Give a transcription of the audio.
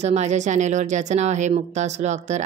माझ्या चॅनेलवर, ज्याचं नाव आहे मुक्तास व्लॉग. तर.